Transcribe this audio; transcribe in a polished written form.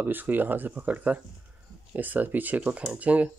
अब इसको यहाँ से पकड़कर इस तरह पीछे को खींचेंगे।